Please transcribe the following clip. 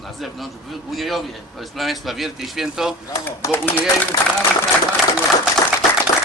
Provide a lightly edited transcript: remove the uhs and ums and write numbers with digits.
Na zewnątrz w Uniejowie. To jest, proszę Państwa, wielkie święto, bo Uniejów nam.